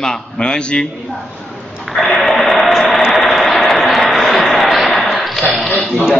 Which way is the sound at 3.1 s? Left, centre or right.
Centre.